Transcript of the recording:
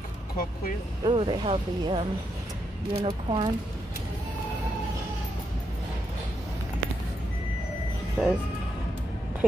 Coquille. Ooh, they have the unicorn. It says